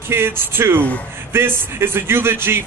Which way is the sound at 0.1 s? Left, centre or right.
Right.